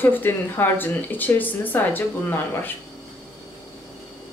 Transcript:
Köftenin harcının içerisinde sadece bunlar var.